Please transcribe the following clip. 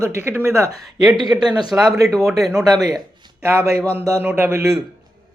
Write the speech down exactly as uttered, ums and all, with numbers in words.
Ticket మీద ఏ ticket అయినా slab rate ఒకటే, నూట యాభై, యాభై, వంద, నూట యాభై లేదు.